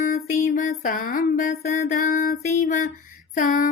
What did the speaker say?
Shiva Samba Sada Shiva.